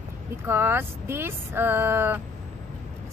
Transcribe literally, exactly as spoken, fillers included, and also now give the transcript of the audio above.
Because this uh,